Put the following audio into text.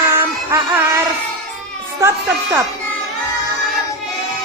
Стоп, стоп, стоп.